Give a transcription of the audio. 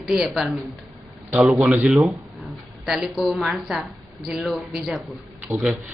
Apartment. તાલુકો અને જિલ્લો? તાલુકો માણસા, જિલ્લો બીજાપુર. ઓકે.